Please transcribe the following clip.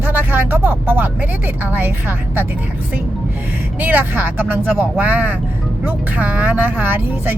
ธนาคารก็บอกประวัติไม่ได้ติดอะไรค่ะ แต่ติดแท็กซิ่ง นี่แหละค่ะกำลังจะบอกว่าลูกค้านะคะที่จะ